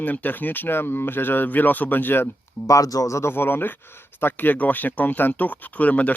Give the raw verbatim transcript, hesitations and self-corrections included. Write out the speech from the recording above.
Technicznym. Myślę, że wiele osób będzie bardzo zadowolonych z takiego właśnie kontentu, w którym będę.